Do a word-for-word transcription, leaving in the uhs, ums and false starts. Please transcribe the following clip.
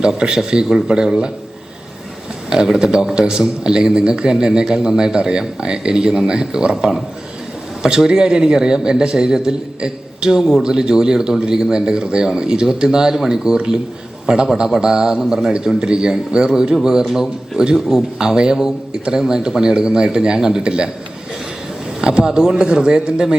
Doctor Shafeeq ഉൾപ്പെടെയുള്ള ഇവിടുത്തെ ഡോക്ടേഴ്സും അല്ലെങ്കിൽ നിങ്ങൾക്ക് തന്നെ എന്നേക്കാൾ നന്നായിട്ട് അറിയാം, എനിക്ക് നന്നായി ഉറപ്പാണ്. പക്ഷെ ഒരു കാര്യം എനിക്കറിയാം, എൻ്റെ ശരീരത്തിൽ ഏറ്റവും കൂടുതൽ ജോലി എടുത്തുകൊണ്ടിരിക്കുന്നത് എൻ്റെ ഹൃദയമാണ്. ഇരുപത്തിനാല് മണിക്കൂറിലും പട പട പടാന്നും പറഞ്ഞ് അടിച്ചുകൊണ്ടിരിക്കുകയാണ്. വേറൊരു ഉപകരണവും ഒരു അവയവവും ഇത്രയും നന്നായിട്ട് പണിയെടുക്കുന്നതായിട്ട് ഞാൻ കണ്ടിട്ടില്ല. അപ്പോൾ അതുകൊണ്ട് ഹൃദയത്തിൻ്റെ.